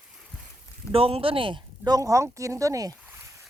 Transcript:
ดงตัวนี้ ดงของกินตัวนี้